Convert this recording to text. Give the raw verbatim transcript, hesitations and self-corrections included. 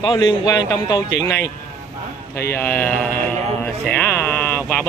Có liên quan trong câu chuyện này thì uh, sẽ vào.